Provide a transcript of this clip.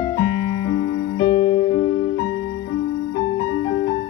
(no speech)